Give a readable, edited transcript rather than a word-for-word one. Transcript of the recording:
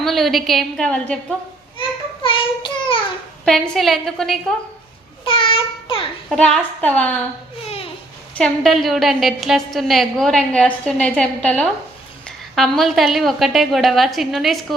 అమ్ములు, నీకేం కావాలి చెప్పు? పెన్సిల్ ఎందుకు నీకు? రాస్తావా? చెమటలు చూడండి ఎట్లా వస్తున్నాయి, ఘోరంగా వస్తున్నాయి చెమటలు. అమ్ముల తల్లి ఒకటే గొడవ, చిన్నుని స్కూల్.